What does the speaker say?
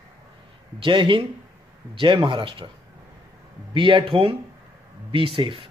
Jai Hind, Jai Maharashtra. Be at home, be safe.